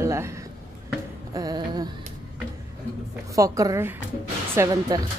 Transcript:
Adalah Fokker 70.